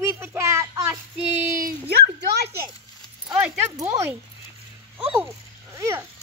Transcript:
We put that I see you dodge it. Oh, good boy. Oh, yeah.